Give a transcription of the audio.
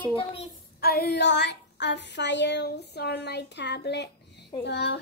A lot of files on my tablet. So I'll